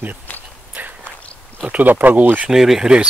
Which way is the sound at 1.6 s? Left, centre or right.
Right.